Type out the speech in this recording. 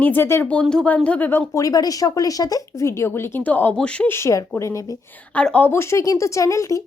নিজেদের বন্ধু বান্ধব এবং পরিবারের সকলের সাথে ভিডিওগুলি কিন্তু অবশ্যই শেয়ার করে নেবে। আর অবশ্যই কিন্তু চ্যানেলটি